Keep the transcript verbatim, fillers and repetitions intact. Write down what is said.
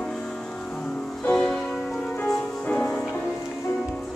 (no speech)